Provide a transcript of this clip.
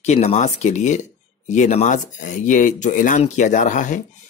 की नमाज के लिए ये जो ऐलान किया जा रहा है।